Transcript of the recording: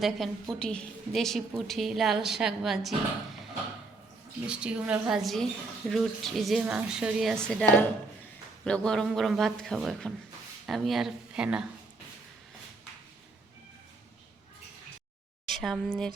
দেখেন পুঁটি, দেশি পুঁটি, লাল শাক ভাজি, মিষ্টি কুমড়া ভাজি, রুটি, যে মাংসরি আছে, ডাল, গরম গরম ভাত খাবো এখন আমি আর ফেনা। সামনের।